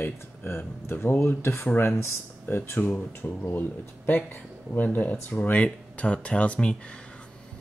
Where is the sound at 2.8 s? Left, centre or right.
Left.